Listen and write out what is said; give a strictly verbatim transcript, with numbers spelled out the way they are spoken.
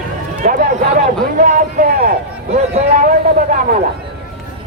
शाबास शाबास, हे आवडलं बघा आम्हाला.